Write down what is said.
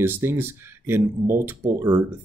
Is things in multiple or